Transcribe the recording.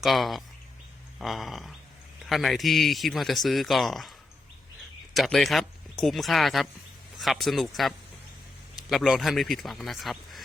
ก็ ท่านไหนที่คิดว่าจะซื้อก็ จัดเลยครับ คุ้มค่าครับ ขับสนุกครับ รับรองท่านไม่ผิดหวังนะครับ